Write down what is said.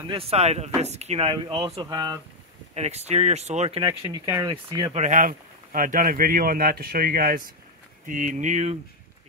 On this side of this Kenai, we also have an exterior solar connection. You can't really see it, but I have done a video on that to show you guys the new.